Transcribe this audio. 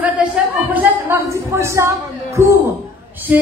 Hashem, on prochaine, mardi prochain, cours chez.